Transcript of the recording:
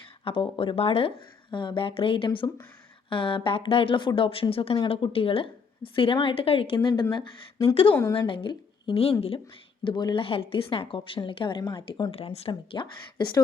അപ്പോൾ ഒരുപാട് ബേക്കറി ഐറ്റംസും പാക്ക്ഡ് ആയിട്ടുള്ള ഫുഡ് ഓപ്ഷൻസൊക്കെ നിങ്ങളുടെ കുട്ടികൾ സ്ഥിരമായിട്ട് കഴിക്കുന്നുണ്ടെന്ന് നിങ്ങൾക്ക് തോന്നുന്നുണ്ടെങ്കിൽ ഇനിയെങ്കിലും ഇതുപോലുള്ള ഹെൽത്തി സ്നാക്ക് ഓപ്ഷനിലേക്ക് അവരെ മാറ്റിക്കൊണ്ടുവരാൻ ശ്രമിക്കുക. ജസ്റ്റ്.